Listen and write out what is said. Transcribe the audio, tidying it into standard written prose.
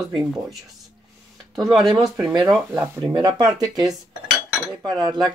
Bimbollos. Entonces lo haremos primero la primera parte, que es preparar la